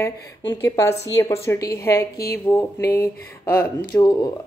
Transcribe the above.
उनके पास ये अपॉर्चुनिटी है कि वो अपने जो।